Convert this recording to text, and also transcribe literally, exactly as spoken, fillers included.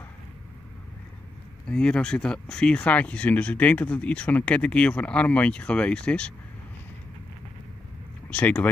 En hier zitten vier gaatjes in, dus ik denk dat het iets van een kettingje of een armbandje geweest is. Zeker weten.